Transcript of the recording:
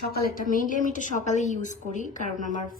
সকালেরটা mainly আমি এটা সকালে ইউজ করি, কারণ আমার